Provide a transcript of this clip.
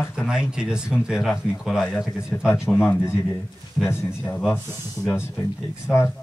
Înainte de Sfântul Ierarh Nicolae, iată că se face un an de zile Preasfinția voastră, Preacuvioase Părinte Exarh.